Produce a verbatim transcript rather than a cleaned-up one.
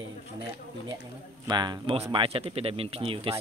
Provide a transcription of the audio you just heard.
ម្នាក់ពីរនាក់អញ្ចឹង។ បាទបងសប្បាយចិត្តទេពេលដែលមានភ្ញៀវទេស